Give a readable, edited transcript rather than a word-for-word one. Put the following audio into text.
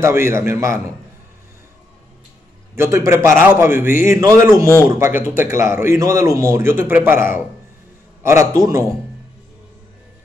Esta vida, mi hermano. Yo estoy preparado para vivir, y no del humor, para que tú estés claro, y no del humor, yo estoy preparado. Ahora tú no.